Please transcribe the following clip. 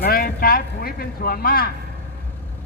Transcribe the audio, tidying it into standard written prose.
เลยใช้ปุ๋ยเป็นส่วนมาก